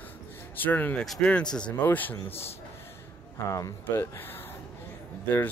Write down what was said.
Certain experiences, emotions, but there's